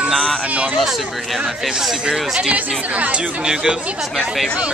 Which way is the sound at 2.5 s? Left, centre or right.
Right.